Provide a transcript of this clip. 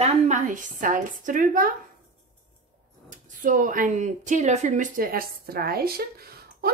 Dann mache ich Salz drüber. So ein Teelöffel müsste erst reichen.